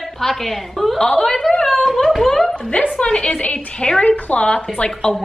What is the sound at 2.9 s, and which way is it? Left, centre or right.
A woman's voice, left.